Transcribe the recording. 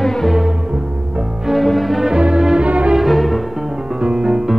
(no speech)